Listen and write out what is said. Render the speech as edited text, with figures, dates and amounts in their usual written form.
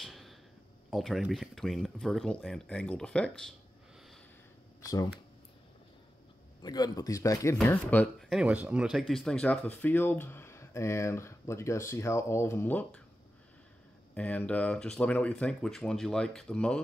Alternating between vertical and angled effects. So I'm gonna go ahead and put these back in here. But anyways, I'm gonna take these things out to the field and let you guys see how all of them look. And just let me know what you think, which ones you like the most.